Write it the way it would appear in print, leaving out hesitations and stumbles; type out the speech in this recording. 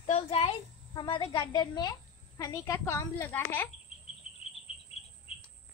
तो गाइस हमारे गार्डन में हनी का कॉम्ब लगा है।